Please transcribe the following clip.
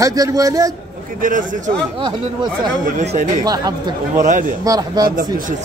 هذا الولد كيدير الزيتوني. أهلا وسهلا. لاباس عليك؟ الله يحفظك. أمور هانيه. مرحبا بك.